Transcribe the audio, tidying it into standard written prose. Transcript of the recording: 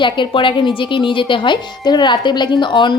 একের পর একে নিজেকেই নিয়ে যেতে হয়। তো এখানে রাতের বেলা কিন্তু অন্ন।